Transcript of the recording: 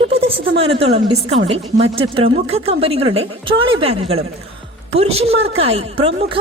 20 ശതമാനത്തോളം ഡിസ്കൗണ്ടിൽ മറ്റ് പ്രമുഖ കമ്പനികളുടെ ട്രോളി ബാഗുകളും. പുരുഷന്മാർക്കായി പ്രമുഖ